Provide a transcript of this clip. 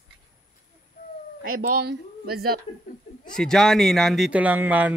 Hey Bong, what's up? Si Johnny nandito lang man.